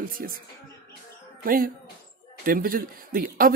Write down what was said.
Celsius नहीं है temperature. देखिए अब।